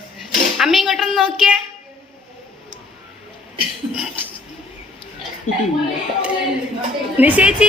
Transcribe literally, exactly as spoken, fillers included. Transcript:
അമ്മ ഇങ്ങോട്ടൊന്ന് നോക്കിയേ. നിശേച്ചി.